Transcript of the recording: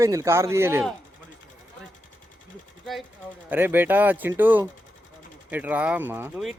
Car తీయలేరు. అరే బేటా చింటూ, ఇటు రా అమ్మా.